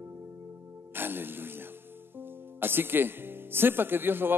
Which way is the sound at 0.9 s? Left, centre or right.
Right.